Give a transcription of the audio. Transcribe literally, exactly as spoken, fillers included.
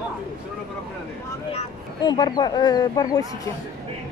О, барба, э, барбосики.